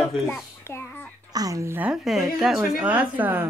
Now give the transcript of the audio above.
I love it. That was awesome.